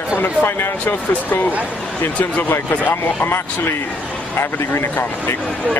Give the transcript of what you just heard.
From the financial, fiscal, in terms of like, because I have a degree in economics.